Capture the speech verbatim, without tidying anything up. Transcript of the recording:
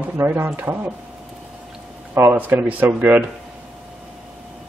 Right on top. Oh, that's gonna be so good.